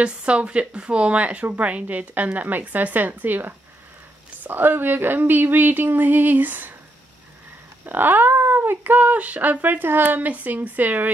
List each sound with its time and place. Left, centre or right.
0.0 s speech: right
7.8 s speech: right